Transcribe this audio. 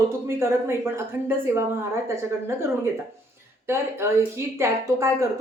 कौतुक मी करत नाही, पण अखंड सेवा महाराज त्याच्याकडनं करून घेतात. तर ही तो काय करतो?